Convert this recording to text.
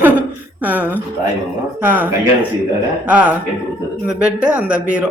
தாய் மாமா கல்யாண சீருக்காக எடுத்து கொடுத்தது. இந்த பெட்டு, அந்த பீரோ.